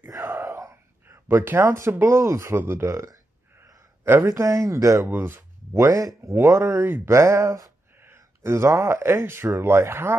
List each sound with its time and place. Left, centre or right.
0.1 s wail: right
0.4 s wail: right
1.0 s speech: right
4.0 s a man's voice: right
4.3 s speech: right
5.1 s speech: right